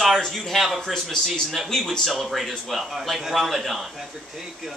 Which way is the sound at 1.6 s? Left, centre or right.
Centre.